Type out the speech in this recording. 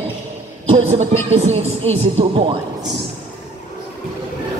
Jersey number 26, easy 2 points.